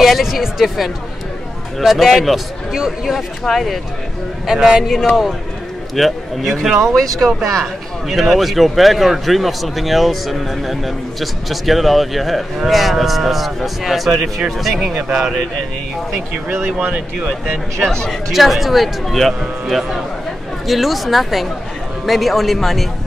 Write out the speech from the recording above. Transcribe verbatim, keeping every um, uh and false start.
Reality is different. But There's nothing then lost. You you have tried it, and then you know. Yeah, and then You can always go back. know, You can always if you- go back or dream of something else and, and, and, and just just get it out of your head. That's Yeah. that's that's that's, Yeah. But that's it. if you're Yes. thinking about it and you think you really want to do it, then just do it. Just Do it. Yeah, yeah. You lose nothing. Maybe only money.